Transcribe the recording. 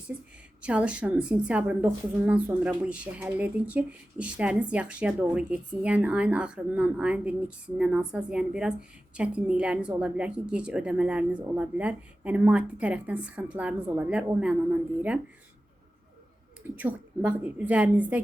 Çalışın sentyabrın 9-undan sonra bu işi həll edin ki, işləriniz yaxşıya doğru getsin. Yəni ayın axırından, ayın 1-in 2-sindən alsaz, yəni biraz çətinlikləriniz ola bilər ki, gec ödəmələriniz ola bilər. Yəni maddi tərəfdən sıxıntılarınız ola bilər. O mənadan deyirəm. Çox bax üzərinizdə.